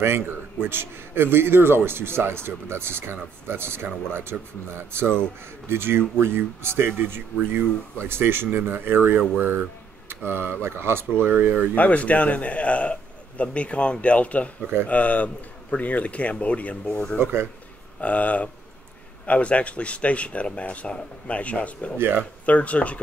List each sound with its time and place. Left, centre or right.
0.0 s a man's voice: right
11.2 s a man's voice: right
11.7 s a man's voice: left
17.2 s a man's voice: right
18.0 s a man's voice: left
21.9 s a man's voice: right
22.5 s a man's voice: left